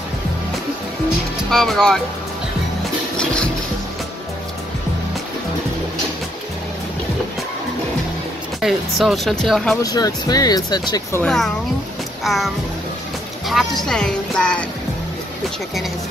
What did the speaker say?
Oh my God. Hey, so Chantel, how was your experience at Chick-fil-A? Well, I have to say that the chicken is